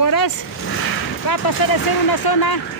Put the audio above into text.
Huaraz va a pasar a ser una zona